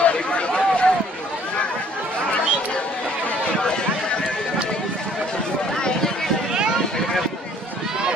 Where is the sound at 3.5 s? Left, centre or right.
Centre.